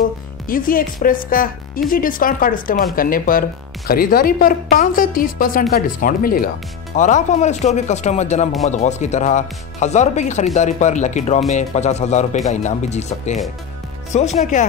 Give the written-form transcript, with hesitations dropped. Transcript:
Easy express का easy discount card इस्तेमाल करने पर खरीदारी पर 5 से 30% का डिस्काउंट मिलेगा। और आप हमारे स्टोर के कस्टमर जनाब मोहम्मद गौस की तरह 1000 रुपये की खरीदारी पर लकी ड्रॉ में 50,000 रुपये का इनाम भी जीत सकते हैं। सोचना क्या।